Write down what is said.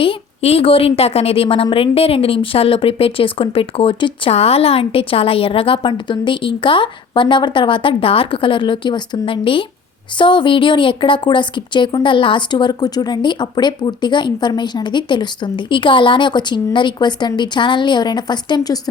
ఈ గోరింటాకు అనేది మనం రెండే రెండు నిమిషాల్లో ప్రిపేర్ చేసుకొని పెట్టుకోవచ్చు. చాలా అంటే చాలా ఎర్రగా పండుతుంది. ఇంకా 1 అవర్ తర్వాత డార్క్ కలర్లోకి వస్తుందండి. సో వీడియోని ఎక్కడా కూడా స్కిప్ చేయకుండా లాస్ట్ వరకు చూడండి, అప్పుడే పూర్తిగా ఇన్ఫర్మేషన్ అనేది తెలుస్తుంది. ఇక అలానే ఒక చిన్న రిక్వెస్ట్ అండి, ఛానల్ని ఎవరైనా ఫస్ట్ టైం చూస్తున్న